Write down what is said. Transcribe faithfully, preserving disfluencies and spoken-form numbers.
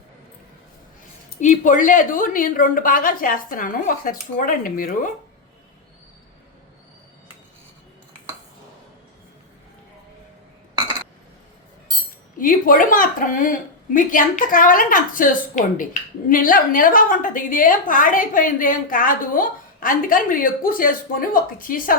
ఈ పొడి లేదు, నేను రెండు భాగాలు చేస్తున్నాను, ఒకసారి చూడండి మీరు. ఈ పొడి మాత్రం మీకు ఎంత కావాలంటే అంత చేసుకోండి, నిల నిల్వ ఉంటుంది. ఇదేం పాడైపోయింది ఏం కాదు. అందుకని మీరు ఎక్కువ చేసుకొని ఒక సీసా.